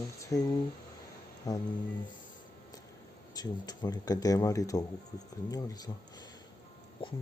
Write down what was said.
새우 한 지금 2마리, 그러니까 4마리 더 오고 있거든요. 그래서.